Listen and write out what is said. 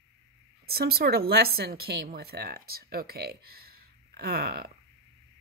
Some sort of lesson came with that. Okay.